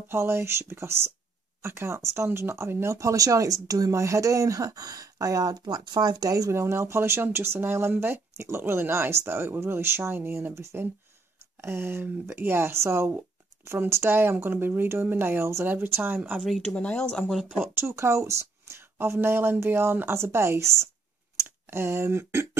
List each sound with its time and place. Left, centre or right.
0.1 s speech: right
16.2 s a woman's voice: centre
16.6 s speech: centre
17.7 s speech: right